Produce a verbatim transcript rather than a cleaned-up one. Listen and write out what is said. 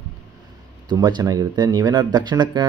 ತುಂಬ ಚೆನ್ನಾಗಿರುತ್ತೆ. ನೀವೇನಾದ್ರು ದಕ್ಷಿಣ.